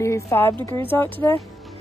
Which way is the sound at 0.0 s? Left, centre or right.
Centre.